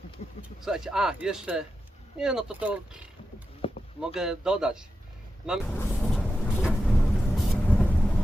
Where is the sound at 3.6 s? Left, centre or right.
Left.